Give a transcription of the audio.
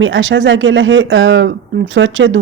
मी अशा जागेला हे स्वच्छ.